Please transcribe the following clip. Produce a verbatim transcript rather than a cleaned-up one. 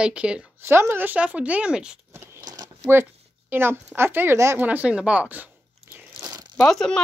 Kit. Some of the stuff was damaged. Which, you know, I figured that when I seen the box. Both of my